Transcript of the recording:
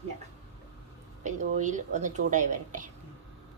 അപ്പം ഇത് ഓയിൽ ഒന്ന് ചൂടായി വരട്ടെ.